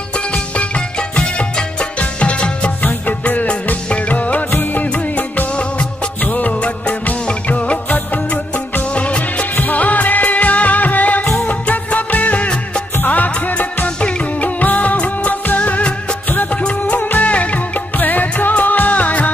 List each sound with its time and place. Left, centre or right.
0.3 s music: left
2.8 s music of bollywood: left
5.6 s music of bollywood: left
9.6 s music: left
11.4 s music of bollywood: left
13.0 s music: left
13.8 s music of bollywood: left
17.1 s music: left